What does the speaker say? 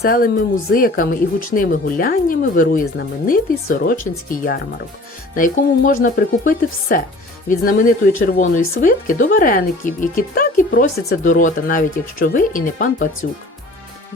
Веселими музиками і гучними гуляннями вирує знаменитий Сорочинський ярмарок, на якому можна прикупити все – від знаменитої червоної свитки до вареників, які так і просяться до рота, навіть якщо ви і не пан Пацюк.